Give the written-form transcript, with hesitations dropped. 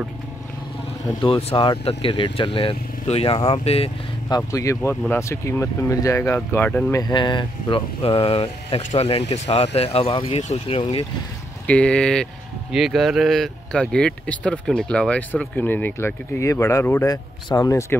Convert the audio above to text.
260 तक के रेट चल रहे हैं। तो यहाँ पे आपको ये बहुत मुनासिब कीमत पे मिल जाएगा। गार्डन में है, एक्स्ट्रा लैंड के साथ है। अब आप ये सोच रहे होंगे कि ये घर का गेट इस तरफ क्यों निकला हुआ है, इस तरफ क्यों नहीं निकला, क्योंकि ये बड़ा रोड है, सामने इसके।